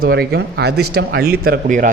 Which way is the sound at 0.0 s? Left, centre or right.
Right.